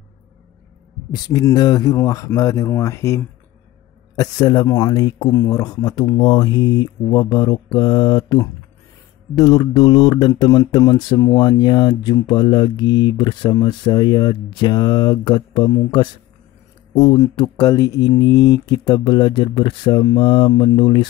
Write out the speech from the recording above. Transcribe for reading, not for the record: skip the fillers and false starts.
Bismillahirrahmanirrahim. Assalamualaikum warahmatullahi wabarakatuh. Dulur-dulur dan teman-teman semuanya, jumpa lagi bersama saya Jagat Pamungkas. Untuk kali ini kita belajar bersama menulis.